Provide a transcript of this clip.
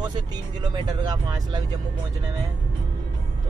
2 से 3 किलोमीटर का फासला भी जम्मू पहुंचने में। तो।